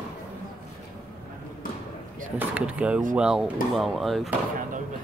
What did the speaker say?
This could go well, well over.